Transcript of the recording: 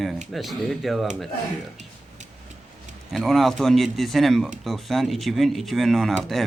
Mesleği devam ettiriyoruz. Yani 16-17 sene mi? 90, 2000, 2016. Evet.